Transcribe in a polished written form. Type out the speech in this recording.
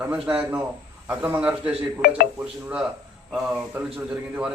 రమేష్ నాయక్ను అక్రమంగా అరెస్ట్ చేసి కుల్కచర్ల పోలీసులు కూడా తరలించడం జరిగింది. వారి.